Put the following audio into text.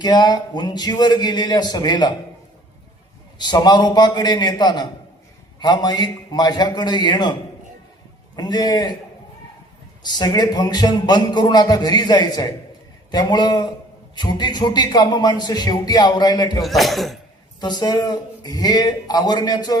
इतक्या उंचीवर गेलेल्या सभेला समारोपाकडे नेताना हा माईक माझ्याकडे येणं म्हणजे सगळे फंक्शन बंद करून आता घरी जायचं आहे. त्यामुळं छोटी छोटी कामं माणसं शेवटी आवरायला ठेवतात, तसं हे आवरण्याचं.